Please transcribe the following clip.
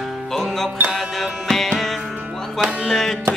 Hồ Ngọc Hà The Man, Quan Lê.